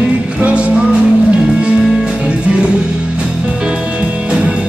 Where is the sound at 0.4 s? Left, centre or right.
Right.